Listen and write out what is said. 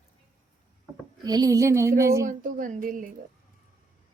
ಎಲ್ಲಿ ಇಲ್ಲೇ ನೆಲ? ಅಂತೂ ಬಂದಿಲ್ಲ ಈಗ.